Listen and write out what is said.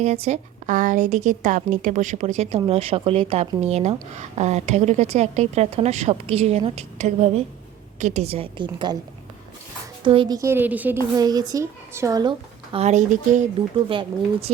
গেছে। আর এদিকে তাপ নিতে বসে পড়েছে, তোমরা সকলেই তাপ নিয়ে নাও। আর ঠাকুরের কাছে একটাই প্রার্থনা, সব কিছু যেন ঠিকঠাকভাবে কেটে যায় দিনকাল। তো এইদিকে রেডি সেডি হয়ে গেছি, চলো। আর এইদিকে দুটো ব্যাগ নিয়েছি।